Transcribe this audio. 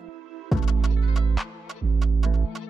(no speech)